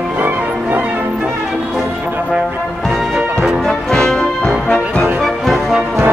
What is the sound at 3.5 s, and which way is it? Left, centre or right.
Music, centre.